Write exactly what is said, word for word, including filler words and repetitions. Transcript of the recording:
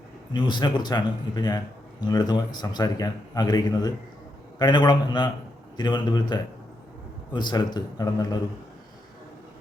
ന്യൂസിനെ കുറിച്ചാണ് ഇപ്പം ഞാൻ നിങ്ങളുടെ അടുത്ത് സംസാരിക്കാൻ ആഗ്രഹിക്കുന്നത്. കഠിനകുളം എന്ന തിരുവനന്തപുരത്തെ ഒരു സ്ഥലത്ത് നടന്നുള്ളൊരു.